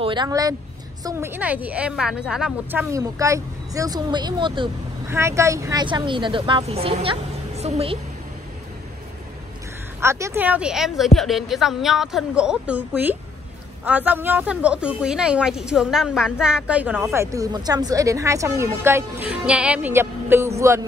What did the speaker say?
Rồi đang lên. Sung Mỹ này thì em bán với giá là 100.000 một cây. Riêng sung Mỹ mua từ 2 cây 200.000 là được bao phí ship nhé. Sung Mỹ. Tiếp theo thì em giới thiệu đến cái dòng nho thân gỗ tứ quý. Dòng nho thân gỗ tứ quý này ngoài thị trường đang bán ra cây của nó phải từ 150 đến 200.000 một cây. Nhà em thì nhập từ vườn.